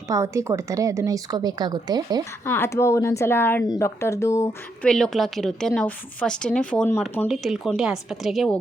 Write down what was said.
ಪಾವತಿ ಕೊಡ್ತಾರೆ, ಅದನ್ನು ಇಸ್ಕೋಬೇಕಾಗುತ್ತೆ. ಅಥವಾ ಒಂದೊಂದು ಸಲ ಡಾಕ್ಟರ್ದು 12 ಓ ಕ್ಲಾಕ್ ಇರುತ್ತೆ. ನಾವು ಫಸ್ಟೇ ಫೋನ್ ಮಾಡ್ಕೊಂಡು ತಿಳ್ಕೊಂಡು ಆಸ್ಪತ್ರೆಗೆ.